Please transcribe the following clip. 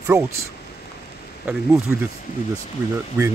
Floats, and it moves with the wind.